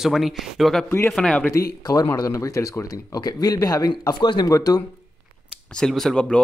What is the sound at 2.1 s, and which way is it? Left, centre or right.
Speech, left.